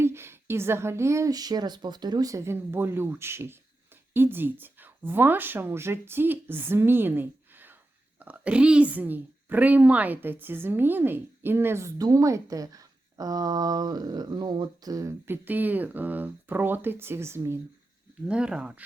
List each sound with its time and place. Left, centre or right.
0.0 s a woman's voice: right
2.3 s a woman's voice: right
15.3 s speech: right
18.3 s speech: centre